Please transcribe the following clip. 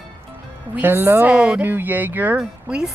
Hello, new Jaeger. We